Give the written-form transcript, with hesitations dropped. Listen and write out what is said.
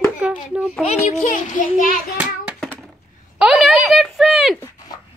Got nobody. And you can't get that down. Oh, now you got friend.